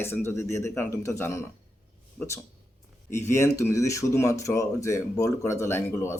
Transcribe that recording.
যদি দিয়ে দেয়, কারণ তুমি তো জানো না, বুঝছো? ইভেন তুমি যদি শুধুমাত্র যে বোল্ড করা যে লাইনগুলো।